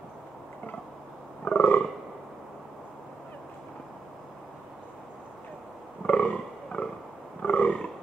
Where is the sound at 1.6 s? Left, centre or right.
Left.